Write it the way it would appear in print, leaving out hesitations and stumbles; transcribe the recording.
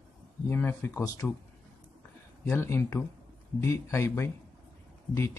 EMF equals to L into di by dt.